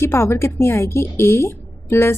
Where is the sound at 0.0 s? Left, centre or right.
Left.